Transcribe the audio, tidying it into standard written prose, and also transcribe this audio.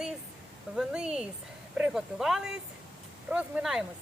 Вниз. Приготувались. Розминаємось.